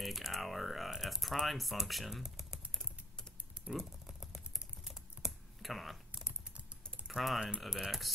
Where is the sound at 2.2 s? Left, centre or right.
Centre.